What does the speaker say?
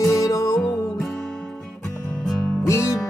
Old. We've